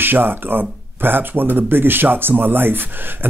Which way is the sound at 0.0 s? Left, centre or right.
Right.